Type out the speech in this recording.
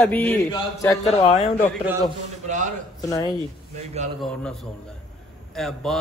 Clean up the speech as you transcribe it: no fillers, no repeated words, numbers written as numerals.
अभी चेक करवाए हूँ डॉक्टर को। सुनाए जी। ਮੇਰੀ ਗੱਲ ਗੌਰ ਨਾਲ ਸੁਣ ਲੈ। ਇਹ।